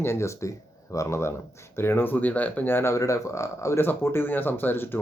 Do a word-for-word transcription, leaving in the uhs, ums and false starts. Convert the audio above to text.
ഞാൻ ജസ്റ്റ് പറഞ്ഞതാണ്. ഇപ്പോൾ രേണു സുധിയുടെ, ഇപ്പം ഞാൻ അവരുടെ അവരെ സപ്പോർട്ട് ചെയ്ത് ഞാൻ സംസാരിച്ചിട്ടുണ്ട്.